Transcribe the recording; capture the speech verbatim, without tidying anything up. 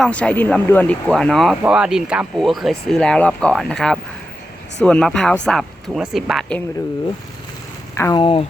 ลองใช้ดินลำดวนดีกว่าเนาะเพราะว่าดินก้ามปูก็เคยซื้อแล้วรอบก่อนนะครับ ส่วนมะพร้าวสับถุงละสิบบาทเองหรือ เอา